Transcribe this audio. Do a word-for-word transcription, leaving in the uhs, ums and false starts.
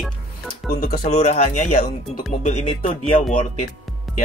Untuk keseluruhannya ya, untuk mobil ini tuh dia worth it.